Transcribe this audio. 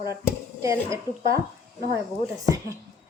ঘৰত তেল এটোপা নহয়, বহুত আছে।